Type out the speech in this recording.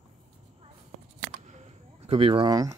Could be wrong.